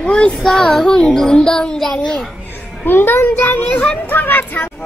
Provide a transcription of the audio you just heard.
자고 있어. 운동장에. 운동장에 헌터가 자고.